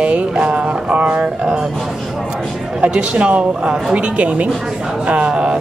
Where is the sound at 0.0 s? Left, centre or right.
Right.